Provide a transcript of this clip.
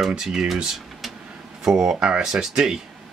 Going to use for our SSD.